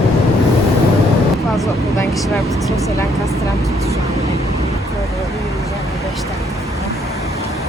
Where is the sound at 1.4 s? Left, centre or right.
Centre.